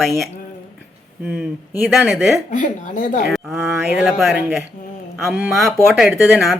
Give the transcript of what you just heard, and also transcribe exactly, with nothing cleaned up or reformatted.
பையன். ம், நீதான் இது? நானே தான். ஆ, இதில் பாருங்க, அம்மா போட்டோ எடுத்தது நான்.